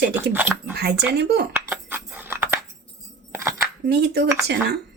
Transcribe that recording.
এটা কি ভাইজা নেব? মিহি তো হচ্ছে না।